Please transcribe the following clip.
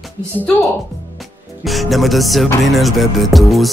Jesi tu? Nemoj da se brineš, bebe, tu.